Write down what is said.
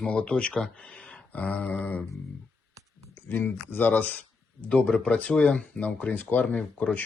Молоточка. Він зараз добре працює на українську армію. Коротше.